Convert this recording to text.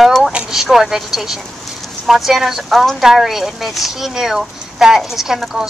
And destroy vegetation. Monsanto's own diary admits he knew that his chemicals